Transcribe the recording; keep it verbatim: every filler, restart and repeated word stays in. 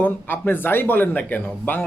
আপনি যাই বলেন না কেন, বাংলা।